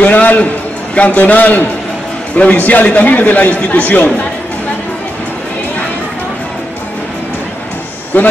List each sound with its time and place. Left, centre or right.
0.0 s a sound: left
0.9 s a man's voice: left
8.1 s a man's voice: left